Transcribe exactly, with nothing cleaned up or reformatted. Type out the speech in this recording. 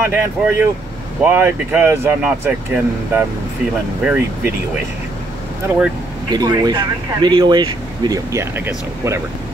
Content for you. Why? Because I'm not sick and I'm feeling very video-ish. Is that a word? Video-ish. Video-ish. Video. Yeah, I guess so. Whatever.